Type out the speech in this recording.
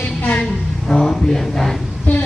กัน พร้อมเพรียงกัน เฉ